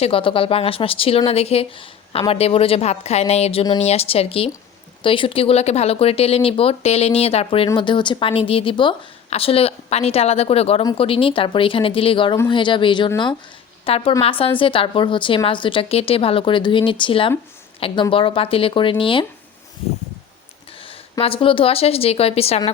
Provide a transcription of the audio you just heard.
গতকাল পাঙাশ মাছ ছিল না দেখে আমার দেবরও যে ভাত খায় নাই, এর জন্য নিয়ে আসছে আর কি। তো এই শুটকিগুলোকে ভালো করে টেলে নিব, টেলে নিয়ে তারপর এর মধ্যে হচ্ছে পানি দিয়ে দিব। আসলে পানিটা আলাদা করে গরম করিনি, তারপর এখানে দিলেই গরম হয়ে যাবে এই জন্য। তারপর মাছ আনছে, তারপর হচ্ছে মাছ দুটা কেটে ভালো করে ধুয়ে নিচ্ছিলাম একদম বড় পাতিলে করে নিয়ে। মাছগুলো ধোয়া শেষ, যে কয় পিস রান্না।